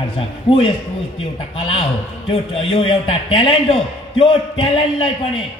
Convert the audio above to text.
ऊ यस्तो, त्यो एउटा कला हो, यो एउटा ट्यालेन्ट हो। त्यो ट्यालेन्टलाई पनि।